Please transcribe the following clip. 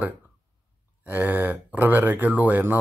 Re bereke le wena.